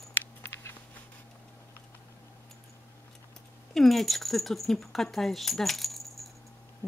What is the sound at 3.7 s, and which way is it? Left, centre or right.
Speech, centre.